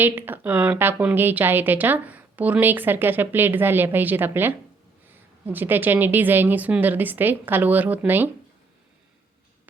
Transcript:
Plate टाकून घ्यायच्या आहे त्याच्या. पूर्ण एकसारख्या अशा प्लेट झाल्या पाहिजेत आपल्या, म्हणजे त्याच्याने डिझाईन ही सुंदर दिसते, खालवर होत नाही.